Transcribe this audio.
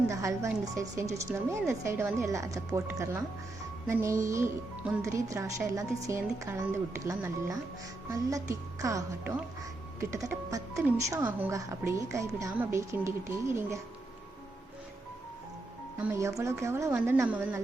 இந்த ஹல்வா இந்த சைடு செஞ்சு வச்சுருந்தோமே, இந்த சைடை வந்து எல்லாம் அதை போட்டுக்கலாம். இந்த நெய், முந்திரி, திராட்சை எல்லாத்தையும் சேர்ந்து கலந்து விட்டுக்கலாம். நல்லா நல்லா திக்காகட்டும். கிட்டத்தட்ட 10 நிமிஷம் ஆகுங்க. அப்படியே கைவிடாமல் அப்படியே கிண்டிக்கிட்டே இருங்க. நம்ம எவ்வளோக்கு எவ்வளோ வந்து நம்ம வந்து நல்லா